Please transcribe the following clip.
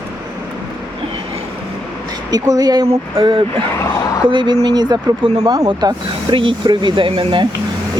І коли він мені запропонував отак: "Приїдь, провідай мене".